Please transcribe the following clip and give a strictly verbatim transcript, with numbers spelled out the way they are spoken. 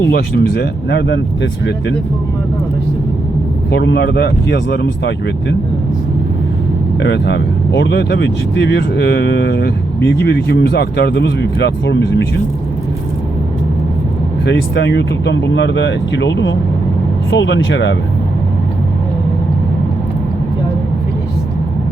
Ulaştın bize? Nereden tespit ettin? İnternette forumlardan araştırdım. Forumlardaki yazılarımızı takip ettin. Evet. Evet abi. Orada tabii ciddi bir e, bilgi birikimimizi aktardığımız bir platform bizim için. Face'ten, YouTube'dan bunlar da etkili oldu mu? Soldan içeri abi. Ee, yani Face.